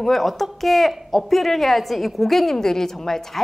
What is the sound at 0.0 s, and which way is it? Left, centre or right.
A woman's voice, centre.